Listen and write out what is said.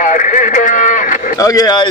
Okay,